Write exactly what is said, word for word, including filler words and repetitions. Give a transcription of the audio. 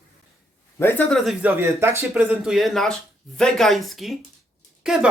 No i co, drodzy widzowie, tak się prezentuje nasz wegański kebab.